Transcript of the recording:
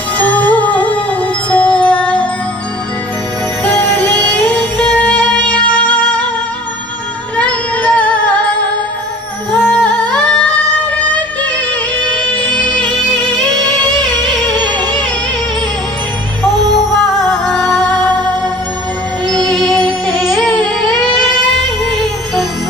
तूच कलेतया रंग भरती ओवाळीते.